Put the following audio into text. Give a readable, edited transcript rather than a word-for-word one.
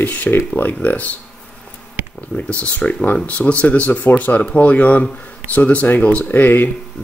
Shape like this. Let's make this a straight line. So let's say this is a four-sided polygon. So this angle is A.